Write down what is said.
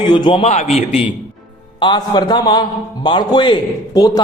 યોજવામાં આવી હતી. આ સ્પર્ધામાં બાળકોએ પોતા